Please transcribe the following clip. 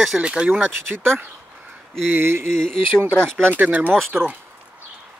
Se le cayó una chichita y hice un trasplante en el monstruo.